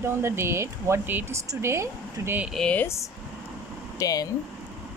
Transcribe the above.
Down the date. What date is today? Today is 10.